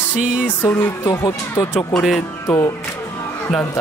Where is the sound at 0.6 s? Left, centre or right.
Left.